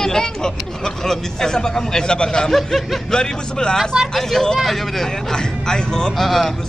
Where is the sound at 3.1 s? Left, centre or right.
Left.